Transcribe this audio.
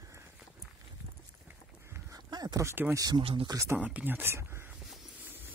А трошки вище можна до Кристана піднятися.